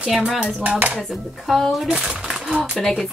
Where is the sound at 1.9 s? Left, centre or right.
Centre.